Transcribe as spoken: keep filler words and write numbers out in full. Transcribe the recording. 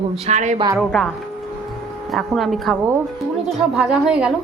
সাড়ে বারোটা, এখন আমি খাবো। এগুলো তো সব ভাজা হয়ে গেল।